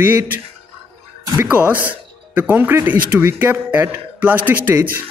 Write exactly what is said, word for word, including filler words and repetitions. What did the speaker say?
Create because the concrete is to be kept at plastic stage.